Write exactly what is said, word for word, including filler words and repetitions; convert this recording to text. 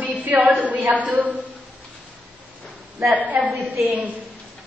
Be filled, we have to let everything.